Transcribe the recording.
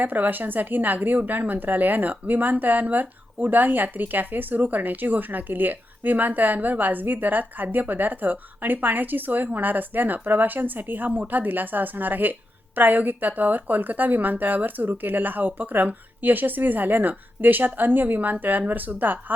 प्रवाशांसाठी नागरी उड्डाण मंत्रालयानं विमानतळांवर उडान यात्री कॅफे सुरू करण्याची घोषणा केली आहे. विमानतळांवर वाजवी दरात खाद्यपदार्थ आणि पाण्याची सोय होणार असल्यानं प्रवाशांसाठी हा मोठा दिलासा असणार आहे. प्रायोगिक तत्वावर कोलकाता विमानतळावर सुरू केलेला हा उपक्रम यशस्वी झाल्यानं देशात अन्य विमानतळांवर सुद्धा हा